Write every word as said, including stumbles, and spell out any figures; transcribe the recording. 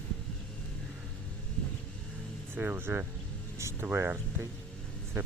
Це вже четвертий. Це.